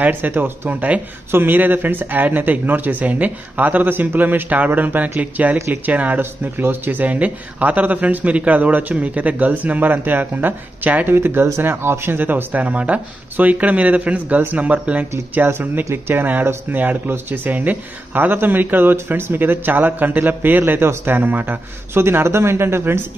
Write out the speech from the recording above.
Ads అయితే వస్తూ ఉంటాయి. సో మీరైతే ఫ్రెండ్స్ యాడ్ని అయితే ఇగ్నోర్ చేసేయండి. ఆ తర్వాత సింపుల్గా మీరు స్టార్ట్ బటన్ పైన క్లిక్ చేయాలి. క్లిక్ చేయని యాడ్ వస్తుంది, క్లోజ్ చేసేయండి. ఆ తర్వాత ఫ్రెండ్స్ మీరు ఇక్కడ చూడొచ్చు, మీకైతే గర్ల్స్ నెంబర్ అంతే కాకుండా chat with girls అనే ఆప్షన్స్ అయితే వస్తాయన్నమాట. సో ఇక్కడ మీరైతే friends girls number పైన క్లిక్ చేయాల్సి ఉంటుంది. క్లిక్ చేయగానే యాడ్ వస్తుంది, యాడ్ క్లోజ్ చేసేయండి. ఆ తర్వాత మీరు ఇక్కడ చూడొచ్చు ఫ్రెండ్స్, మీకైతే చాలా కంట్రీల పేర్లు అయితే వస్తాయన్నమాట. సో దీని అర్థం ఏంటంటే ఫ్రెండ్స్,